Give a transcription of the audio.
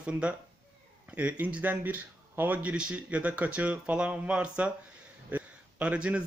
Tarafında inciden bir hava girişi ya da kaçağı falan varsa aracınız.